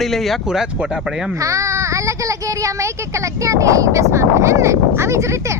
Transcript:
લઈ આખું રાજકોટ આપણે એમ ને. હા, અલગ અલગ એરિયામાં એક એક કલાક ત્યાં ત્યાં બેસવાનું એમ ને, આવી જ રીતે.